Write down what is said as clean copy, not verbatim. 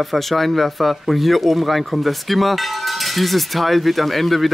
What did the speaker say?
Scheinwerfer und hier oben rein kommt der Skimmer. Dieses Teil wird am Ende wieder